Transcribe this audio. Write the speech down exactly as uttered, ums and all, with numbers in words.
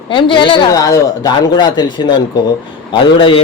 ఏం చేయలేగా. కాదు, దాని కూడా తెలిసింది అనుకో, అది కూడా.